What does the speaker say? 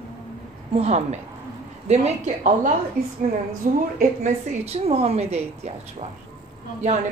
Muhammed. Demek ki Allah isminin zuhur etmesi için Muhammed'e ihtiyaç var. Yani.